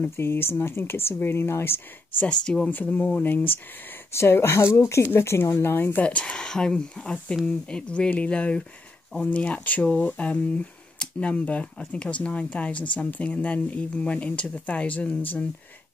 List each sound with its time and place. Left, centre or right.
0.1 s speech: left
2.2 s speech: centre
2.7 s speech: left
4.1 s speech: left
5.9 s speech: left